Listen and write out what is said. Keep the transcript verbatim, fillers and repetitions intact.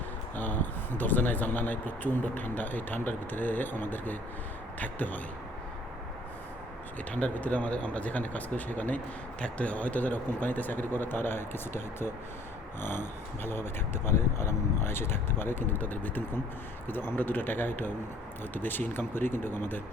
দরজা নাই, জানলা নাই, প্রচণ্ড ঠান্ডা। এই ঠান্ডার ভিতরে আমাদেরকে থাকতে হয়। এই ঠান্ডার ভিতরে আমাদের, আমরা যেখানে কাজ করি সেখানে থাকতে হয়। হয়তো যারা কোম্পানিতে চাকরি করে তারা কিছুটা হয়তো ভালোভাবে থাকতে পারে, আরাম আয়েসে থাকতে পারে, কিন্তু তাদের বেতন কম। কিন্তু আমরা দুটো টাকা হয়তো হয়তো বেশি ইনকাম করি, কিন্তু আমাদের।